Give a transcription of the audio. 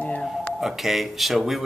Yeah. Okay, so we